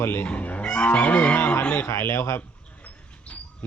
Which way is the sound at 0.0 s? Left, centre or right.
Left.